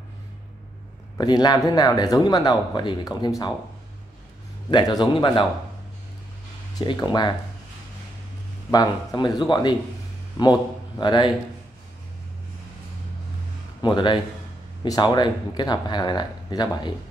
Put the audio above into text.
Vậy thì làm thế nào để giống như ban đầu? Vậy thì phải cộng thêm 6 để cho giống như ban đầu. Chia x cộng 3 bằng, xong mình rút gọn đi, 1 ở đây, 1 ở đây, với 6 ở đây, mình kết hợp hai thằng này lại thì ra 7.